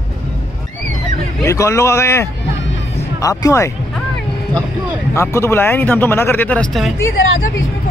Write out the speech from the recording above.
ये कौन लोग आ गए हैं? आप क्यों आए? आपको तो बुलाया नहीं था, हम तो मना कर देते रास्ते में। इधर आजा बीच में।